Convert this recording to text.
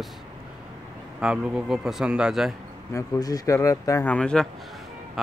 आप लोगों को पसंद आ जाए। मैं कोशिश कर रहा था हमेशा।